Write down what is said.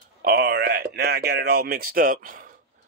All right, now I got it all mixed up.